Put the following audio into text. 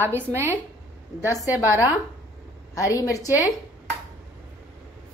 अब इसमें 10 से 12 हरी मिर्चें।